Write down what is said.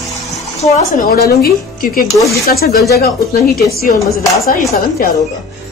थोड़ा सा मैं और डालूंगी क्योंकि गोश्त जितना अच्छा गल जाएगा उतना ही टेस्टी और मज़ेदार सा ये सालन तैयार होगा।